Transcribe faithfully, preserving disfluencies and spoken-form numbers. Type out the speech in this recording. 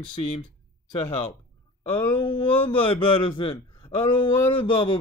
Seemed to help. I don't want my medicine. I don't want a bubble.